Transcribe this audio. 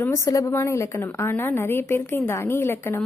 ரொம்ப சுலபமான இலக்கணம். ஆனா நிறைய பேருக்கு இந்த அணி இலக்கணம்.